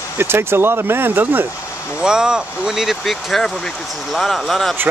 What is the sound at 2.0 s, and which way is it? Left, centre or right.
Speech, centre.